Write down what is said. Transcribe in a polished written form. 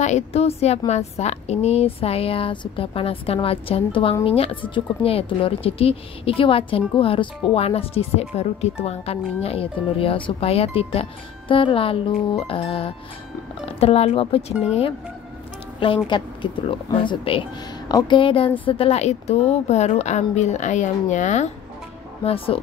Itu siap masak. Ini saya sudah panaskan wajan, tuang minyak secukupnya ya dulur. Jadi iki wajanku harus panas dhisik baru dituangkan minyak ya dulur ya, supaya tidak terlalu apa jenenge, lengket gitu loh maksudnya. Oke, dan setelah itu baru ambil ayamnya, masuk.